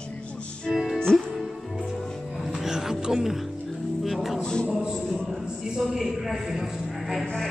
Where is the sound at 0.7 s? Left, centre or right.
Centre.